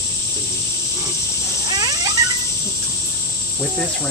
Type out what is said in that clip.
With this